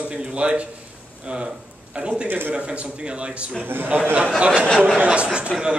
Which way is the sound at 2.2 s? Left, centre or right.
Right.